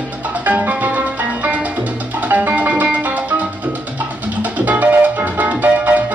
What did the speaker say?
(no speech)